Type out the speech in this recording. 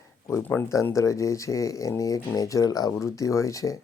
કોઈપણ તંત્ર જે છે એની એક નેચરલ આવૃત્તિ હોય છે.